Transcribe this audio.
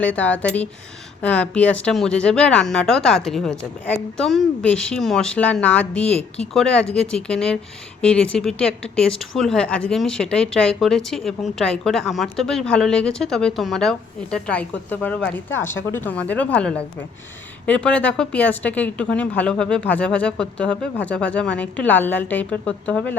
তাড়াতাড়ি পেঁয়াজটা মজে যাবে আর রান্নাটাও তাড়াতাড়ি হয়ে যাবে। একদম বেশি মশলা না দিয়ে কি করে আজকে চিকেনের এই রেসিপিটি একটা টেস্টফুল হয়, আজকে আমি সেটাই ট্রাই করেছি এবং ট্রাই করে আমার তো বেশ ভালো লেগেছে। তবে তোমরাও এটা ট্রাই করতে পারো বাড়িতে, আশা করি তোমাদেরও ভালো লাগবে। এরপরে দেখো পেঁয়াজটাকে একটুখানি ভালোভাবে ভাজা ভাজা করতে হবে। ভাজা ভাজা মানে একটু লাল লাল টাইপের করতে হবে।